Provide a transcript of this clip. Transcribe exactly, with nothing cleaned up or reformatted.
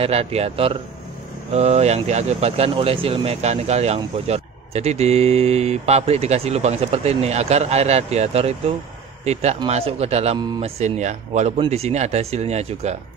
Radiator eh, yang diakibatkan oleh seal mekanikal yang bocor. Jadi di pabrik dikasih lubang seperti ini agar air radiator itu tidak masuk ke dalam mesin ya, walaupun di sini ada sealnya juga.